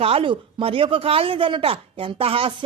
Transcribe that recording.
కాలు మరి ఒక కాలుని దనుట ఎంత హాస్యం.